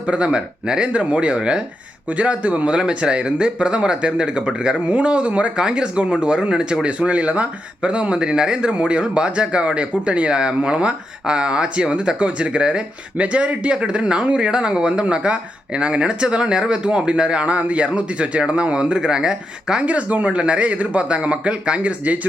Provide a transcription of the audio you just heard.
பிரதமர் நரேந்திர மோடி அவர்கள் குஜராத் முதலமைச்சராக இருந்து பிரதமராக தேர்ந்தெடுக்கப்பட்டிருக்காரு. மூணாவது முறை காங்கிரஸ் கவர்மெண்ட் வரும்னு நினைச்சக்கூடிய சூழ்நிலையில தான் பிரதம மந்திரி நரேந்திர மோடி அவர்கள் பாஜகவுடைய கூட்டணி மூலமாக ஆட்சியை வந்து தக்க வச்சிருக்கிறாரு. மெஜாரிட்டியாக கிட்டத்தட்ட 400 இடம் நாங்கள் வந்தோம்னாக்கா நாங்கள் நினச்சதெல்லாம் நிறைவேற்றுவோம் அப்படின்னாரு. ஆனால் வந்து 200 சொச்ச இடம் தான் அவங்க வந்திருக்கிறாங்க. காங்கிரஸ் கவர்மெண்ட்டில் நிறைய எதிர்பார்த்தாங்க மக்கள், காங்கிரஸ் ஜெயிச்சு.